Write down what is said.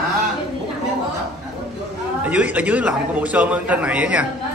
Ở dưới là không có bộ sơn hơn trên này á nha.